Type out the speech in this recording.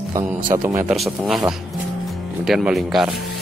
1,5 meter lah. Kemudian melingkar.